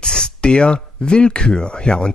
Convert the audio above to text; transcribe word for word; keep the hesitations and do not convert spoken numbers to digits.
Der Willkür. Ja, und